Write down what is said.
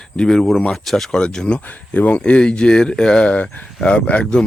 ডিপের উপর মাছ চাষ করার জন্য। এবং এই যে এর একদম।